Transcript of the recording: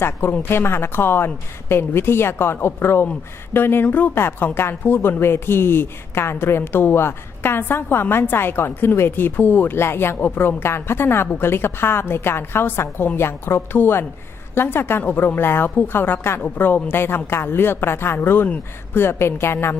จากกรุงเทพมหานคร เป็นวิทยากรอบรม โดยเน้นรูปแบบของการพูดบนเวที การเตรียมตัว การสร้างความมั่นใจก่อนขึ้นเวทีพูด และยังอบรมการพัฒนาบุคลิกภาพในการเข้าสังคมอย่างครบถ้วน หลังจากการอบรมแล้วผู้เข้ารับการอบรมได้ทำการเลือกประธานรุ่น เพื่อเป็นแกนนำ